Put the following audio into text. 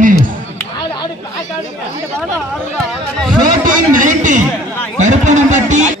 14-19 Karuppanampatti.